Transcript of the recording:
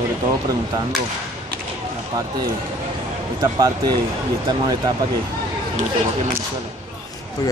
Sobre todo preguntando esta parte y esta nueva etapa que me tocó aquí en Venezuela.